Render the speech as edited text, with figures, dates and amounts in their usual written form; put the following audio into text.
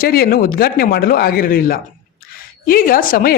ಕಚೇರಿಯನ್ನು ಉದ್ಘಾಟನೆ ಮಾಡಲು ಆಗಿರಲಿಲ್ಲ. ಈಗ ಸಮಯ.